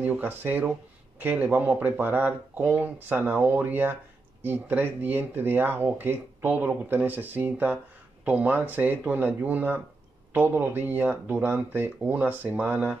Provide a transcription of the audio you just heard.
Casero que le vamos a preparar con zanahoria y 3 dientes de ajo, que es todo lo que usted necesita. Tomarse esto en ayuna todos los días durante una semana.